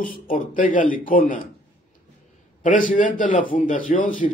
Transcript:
Ortega Licona, presidente de la Fundación Sir